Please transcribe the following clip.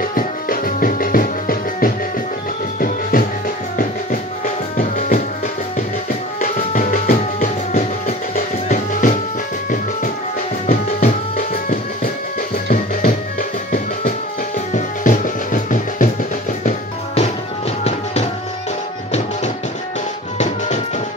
(no speech)